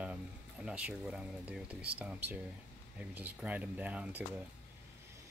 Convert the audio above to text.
I'm not sure what I'm going to do with these stumps here. Maybe just grind them down to the